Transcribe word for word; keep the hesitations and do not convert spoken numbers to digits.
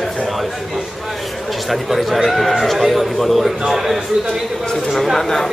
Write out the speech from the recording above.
Finale, quindi ci sta di pareggiare contro una squadra di valore come Senti, una domanda.